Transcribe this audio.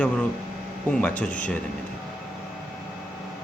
으로 꼭 맞춰 주셔야 됩니다.